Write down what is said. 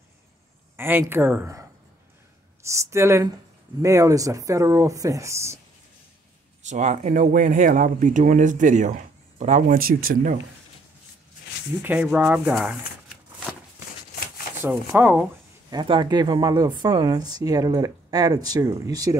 Anchor. Stealing mail is a federal offense. So I ain't no way in hell I would be doing this video. But I want you to know, you can't rob God. So Paul, after I gave him my little funds, he had a little attitude. You see the